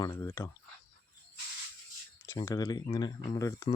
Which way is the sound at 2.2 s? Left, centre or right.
Centre.